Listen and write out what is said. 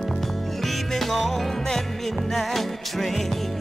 Leaving on that midnight train.